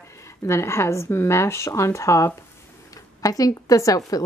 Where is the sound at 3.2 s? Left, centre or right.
Left.